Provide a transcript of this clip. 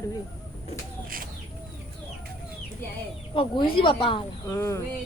ဟိုဂွေးစီပါပါလား။ อืม။